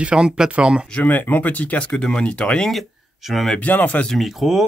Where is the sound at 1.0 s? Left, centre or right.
Left.